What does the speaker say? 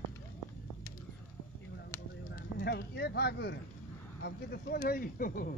अब के ठाकुर, अब की तो सोच होई।